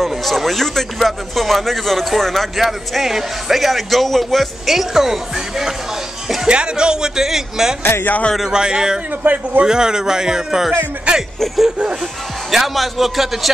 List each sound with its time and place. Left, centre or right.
0.0 s speech: centre
6.4 s speech: right
7.8 s speech: left
8.5 s speech: right
9.2 s a man's voice: right
9.7 s speech: centre
11.1 s speech: right
12.4 s speech: centre